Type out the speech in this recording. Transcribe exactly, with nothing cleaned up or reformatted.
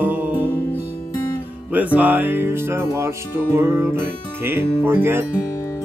With eyes that watch the world and can't forget.